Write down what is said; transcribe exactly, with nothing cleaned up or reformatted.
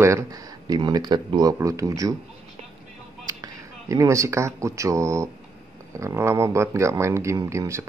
Di menit ke dua puluh tujuh. Ini masih kaku, cok. Karena lama banget nggak main game-game.